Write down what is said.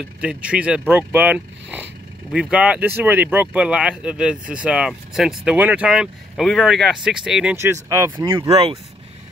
The trees that broke bud. We've got, this is where they broke bud last, since the winter time, and we've already got 6 to 8 inches of new growth.